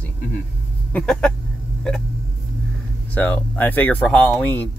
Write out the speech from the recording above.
So I figure for Halloween,